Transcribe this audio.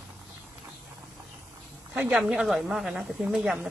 ถ้ายำนี่อร่อยมากเลยนะแต่พี่ไม่ยำนะ